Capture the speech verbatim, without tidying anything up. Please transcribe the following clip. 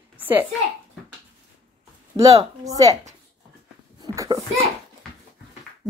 Sit. Sit. Blue, sit. Sit.